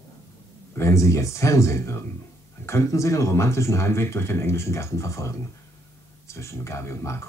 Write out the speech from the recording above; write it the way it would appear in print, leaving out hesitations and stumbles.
Wenn Sie jetzt Fernsehen würden, dann könnten Sie den romantischen Heimweg durch den englischen Garten verfolgen. Zwischen Gabi und Marco.